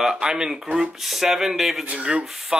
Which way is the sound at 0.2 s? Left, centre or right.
Centre.